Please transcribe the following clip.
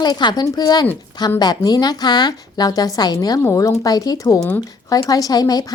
เลยค่ะเพื่อนๆทำแบบนี้นะคะ เราจะใส่เนื้อหมูลงไปที่ถุง ค่อยๆใช้ไม้